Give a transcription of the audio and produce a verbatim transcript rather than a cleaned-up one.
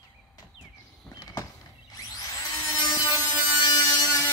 (no speech)